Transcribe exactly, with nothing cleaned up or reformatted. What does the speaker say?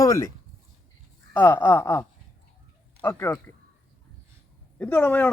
അല്ലേ? ആ ആ ആ ഓക്കെ ഓക്കെ. എന്തുവാ മോനെ?